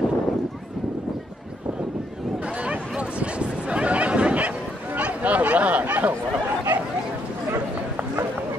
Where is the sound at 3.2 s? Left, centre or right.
Right.